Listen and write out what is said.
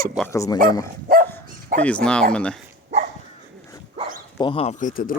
Собака знайома. Пізнав мене. Погавкайте, друзі.